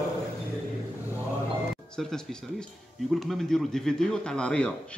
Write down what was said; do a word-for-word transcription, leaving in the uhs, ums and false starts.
Certains spécialistes يقول لك même نديروا des vidéos تاع la réa.